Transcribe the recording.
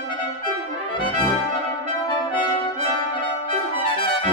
(no speech)